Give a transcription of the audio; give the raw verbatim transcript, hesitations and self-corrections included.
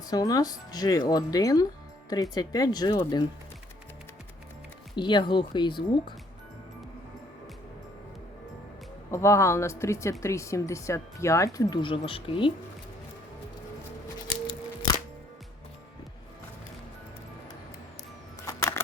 Це у нас джі один тридцять п'ять джі один. Є глухий звук. Вага у нас тридцять три сімдесят п'ять, дуже важкий.